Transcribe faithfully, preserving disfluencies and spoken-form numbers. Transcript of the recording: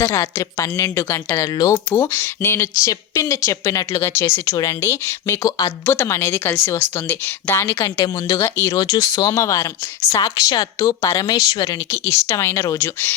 అర్ధరాత్రి పన్నెండు గంటల లోపు నేను చెప్పింది చెప్పినట్లుగా చేసి చూడండి, మీకు అద్భుతం అనేది కలిసి వస్తుంది. దానికంటే ముందుగా ఈరోజు సోమవారం, సాక్షాత్తు పరమేశ్వరునికి ఇష్టమైన రోజు.